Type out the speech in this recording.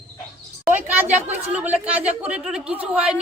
ওই কাজা করেছিল বলে কাজা করে টোরে কিছু হয়নি।